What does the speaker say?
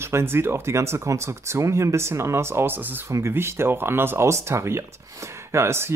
Entsprechend sieht auch die ganze Konstruktion hier ein bisschen anders aus. Es ist vom Gewicht her auch anders austariert. Ja, ist hier.